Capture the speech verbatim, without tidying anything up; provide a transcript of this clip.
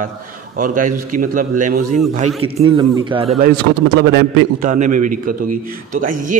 और गाइस उसकी मतलब लेमोजिन भाई कितनी लंबी कार है भाई, उसको तो मतलब रैंप पे उतारने में भी दिक्कत होगी। तो गाइस ये।